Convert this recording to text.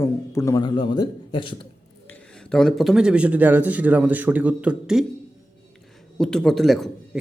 এবং পূর্ণমান হলো আমাদের 100। তো আমাদের প্রথমে যে বিষয়টি দেওয়া রয়েছে সেটি হলো আমাদের সঠিক উত্তরটি উত্তরপত্রে লেখো।